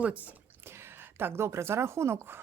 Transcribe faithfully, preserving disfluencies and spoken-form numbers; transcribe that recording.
Молодці. Так, добре, за рахунок.